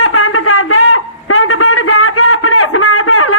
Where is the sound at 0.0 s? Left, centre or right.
Left.